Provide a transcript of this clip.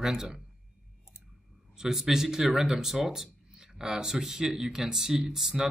Random. So it's basically a random sort. So here you can see it's not